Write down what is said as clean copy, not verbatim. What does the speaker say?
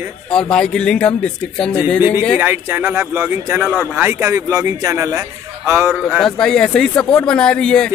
और भाई की लिंक हम डिस्क्रिप्शन में दे देंगे। की राइट चैनल है, ब्लॉगिंग चैनल, और भाई का भी ब्लॉगिंग चैनल है। और तो बस भाई ऐसे ही सपोर्ट बनाए रहिए।